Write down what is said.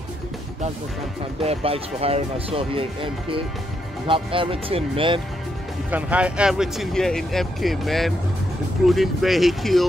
That's the Santander bikes for hiring I saw here in MK. You have everything, man. You can hire everything here in MK, man, including vehicle.